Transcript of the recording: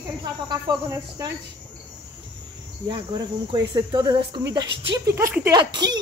A gente vai tocar fogo nesse instante. E agora vamos conhecer todas as comidas típicas que tem aqui.